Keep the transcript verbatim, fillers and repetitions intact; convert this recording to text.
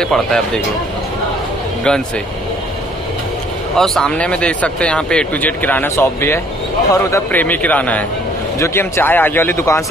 पड़ता है, अब देख लो गन से। और सामने में देख सकते हैं यहाँ पे ए to Z kirana shop भी है और उधर प्रेमी किराना है, जो कि हम चाय आगे वाली दुकान से।